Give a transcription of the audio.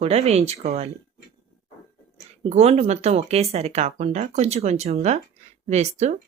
కూడా వేయించుకోవాలి. గోండు మొత్తం ఒకేసారి కాకుండా కొంచెం కొంచెంగా వేస్తూ.